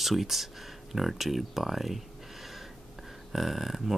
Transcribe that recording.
sweets in order to buy more.